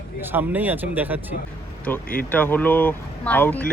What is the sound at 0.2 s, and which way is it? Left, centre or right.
Speech, centre.